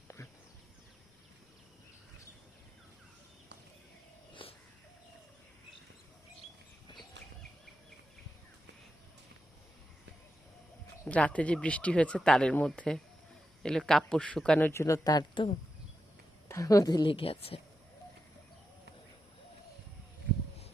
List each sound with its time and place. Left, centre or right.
4.4 s bird: left
11.1 s speech: centre
14.7 s speech: left
15.0 s speech: left
16.5 s a woman's voice: left